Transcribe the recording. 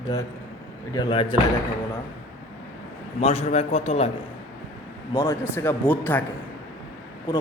যাক, এটা লাইট জ্বালায় দেখাবো না। মানুষের ভাই কত লাগে, মনে হইতেছে গা ভূত থাকে। কোনো।